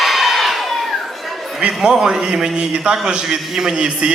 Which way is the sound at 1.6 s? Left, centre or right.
Centre.